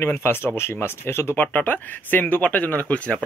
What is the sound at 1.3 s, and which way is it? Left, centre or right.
Speech, left.